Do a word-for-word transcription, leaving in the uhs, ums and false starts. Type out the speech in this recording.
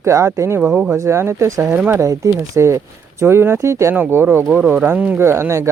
કે આ તેની વહુ હશે અને તે શહેરમાં રહેતી હશે. જોયું નથી તેનો ગોરો ગોરો રંગ અને.